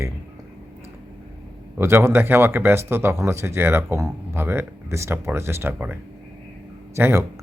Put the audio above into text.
ও যখন দেখে আমাকে ব্যস্ত, তখন হচ্ছে যে এরকমভাবে ডিস্টার্ব করার চেষ্টা করে। যাই হোক।